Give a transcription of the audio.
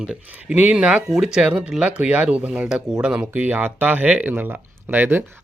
ഇനി ഈ നാ കൂടി ചേർന്നിട്ടുള്ള ക്രിയാരൂപങ്ങളുടെ കൂടെ നമുക്ക് ഈ ആത്താ ഹേ എന്നുള്ള, അതായത്